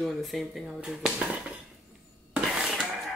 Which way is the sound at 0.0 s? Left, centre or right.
Centre.